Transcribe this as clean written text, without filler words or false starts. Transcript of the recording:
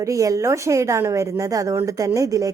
ഒരു യെല്ലോ ഷെയ്ഡാണ് വരുന്നത്. അതുകൊണ്ട് തന്നെ ഇതിലേക്ക്